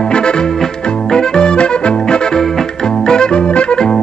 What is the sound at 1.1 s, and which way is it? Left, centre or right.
Music, centre.